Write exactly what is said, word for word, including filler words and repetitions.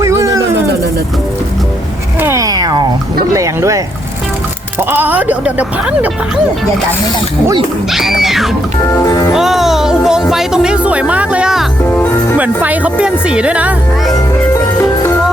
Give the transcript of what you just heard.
No, no, no, no, no, no. แมวรถแรงด้วย อ๋อเดี๋ยวเดี๋ยวเดี๋ยวพังเดี๋ยวพัง อย่าดันให้ดัน อุ้ย โอ้อุโมงค์ไฟตรงนี้สวยมากเลยอะเหมือนไฟเขาเปลี่ยนสีด้วยนะ ใช่